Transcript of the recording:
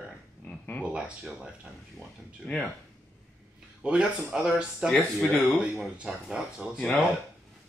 Will last you a lifetime if you want them to. Yeah. Well, we got some other stuff here Yes, we do. That you wanted to talk about, so let's look at it.